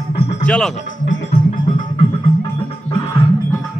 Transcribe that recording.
चलो सर।